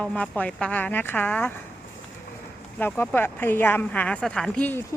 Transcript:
เรามาปล่อยปลานะคะ เราก็พยายามหาสถานที่ที่